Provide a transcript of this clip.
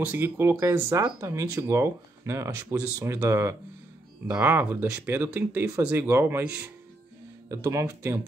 Consegui colocar exatamente igual, né, as posições da árvore, das pedras. Eu tentei fazer igual, mas eu tomar um tempo.